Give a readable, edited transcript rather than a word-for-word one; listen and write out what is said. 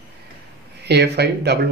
A5 double.